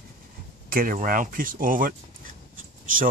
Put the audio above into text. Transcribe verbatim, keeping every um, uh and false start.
Get a round piece over it. So.